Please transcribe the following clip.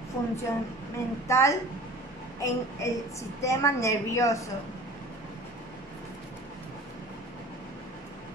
Fundamental en el sistema nervioso.